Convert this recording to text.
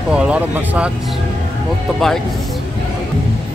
For a lot of massage, motorbikes.